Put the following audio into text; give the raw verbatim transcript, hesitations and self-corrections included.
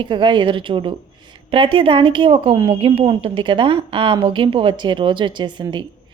ఓపికగా ఎదురుచూడు. ప్రతి దానికి ఒక ముగింపు ఉంటుంది కదా, ఆ ముగింపు వచ్చే రోజు వచ్చేసింది.